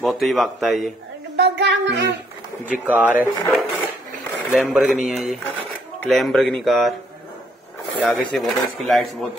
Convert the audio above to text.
बहुत तेज भागता है ये। ये कार है, लैम्बोर्गिनी है ये, लैम्बोर्गिनी कार। ये आगे से बहुत इसकी लाइट्स बहुत।